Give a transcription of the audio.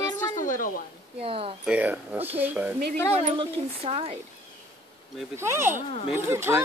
It's just a little one. Yeah. Yeah, that's fine. Okay, maybe you want to look inside. Maybe Hey, the